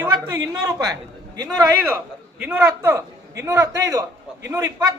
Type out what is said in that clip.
50, 200 ರೂಪಾಯಿ, 205, 210, 215, 220.